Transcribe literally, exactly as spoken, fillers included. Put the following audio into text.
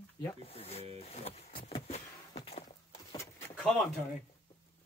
Yep. Super good. Come on, Tony.